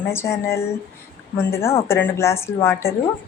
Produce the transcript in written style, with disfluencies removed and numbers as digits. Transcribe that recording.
My channel. ముందుగా ఒక 2 గ్లాసులు వాటరు.